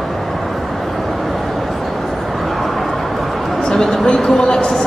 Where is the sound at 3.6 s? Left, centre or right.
Centre.